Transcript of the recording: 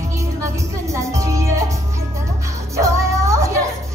이 음악이 끝난 뒤에 할까요? 좋아요. Yes.